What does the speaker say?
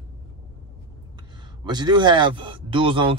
But you do have dual zone